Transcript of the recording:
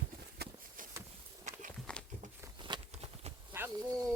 Sagu.